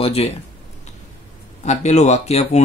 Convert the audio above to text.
જોઈએ. આપેલું વાક્ય પૂર્ણ.